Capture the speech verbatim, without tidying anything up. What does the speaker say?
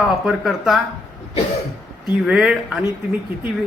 वापर करता, ती वेळ आणि तुम्ही किती.